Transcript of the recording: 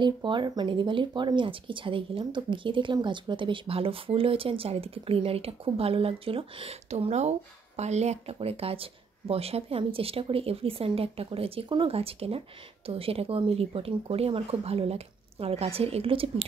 পর মানে দিওয়ালির পর আমি আজকেই ছাদে গেলাম, তো গিয়ে দেখলাম গাছগুলোতে বেশ ভালো ফুল হয়েছে আর চারিদিকে গ্রিনারিটা খুব ভালো লাগছিলো। তোমরাও পারলে একটা করে গাছ বসাবে। আমি চেষ্টা করি এভরি সানডে একটা করে যে কোনো গাছ কেনার, তো সেটাকেও আমি রিপোর্টিং করি, আমার খুব ভালো লাগে। আর গাছের এগুলো হচ্ছে।